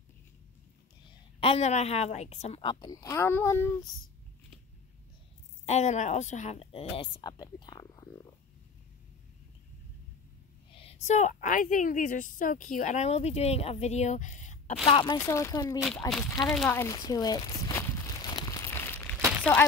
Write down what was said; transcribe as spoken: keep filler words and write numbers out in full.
And then I have like some up and down ones. And then I also have this up and down one. So I think these are so cute, and I will be doing a video about my silicone beads. I just haven't gotten to it. So I